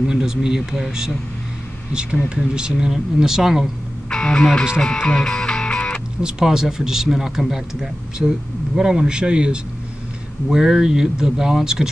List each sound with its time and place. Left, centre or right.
0.1 s speech: centre
2.2 s speech: centre
4.1 s speech: centre
4.7 s music: centre
6.2 s speech: centre